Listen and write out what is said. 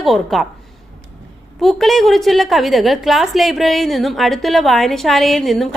ഗോർക്ക. പൂക്കളെക്കുറിച്ചുള്ള കവിതകൾ ക്ലാസ് ലൈബ്രറിയിൽ നിന്നും അടുത്തുള്ള വായനശാലയിൽ നിന്നും.